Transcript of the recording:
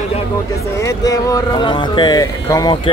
Ya como que se te borró la ¿Cómo que?